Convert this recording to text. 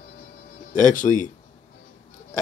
Actually,